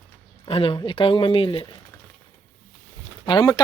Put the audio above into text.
Ano, ikaw ang mamili. Parang magka